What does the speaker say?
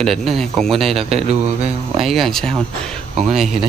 Đỉnh này, còn bên đây là cái đua cái ấy ra làm sao, còn cái này thì nó.